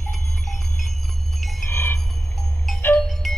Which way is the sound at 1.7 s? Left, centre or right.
Left.